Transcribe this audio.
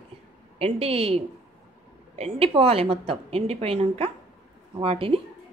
ఎండిపోవాలి మొత్తం. ఎండిపోయినాక వాటిని.